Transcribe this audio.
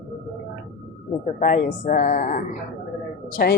Dito tayo sa China.